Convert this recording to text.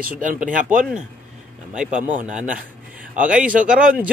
Sudan panihapon. May pa mo nana. Okay, so karon.